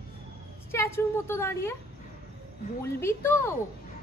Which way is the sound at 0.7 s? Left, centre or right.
Centre.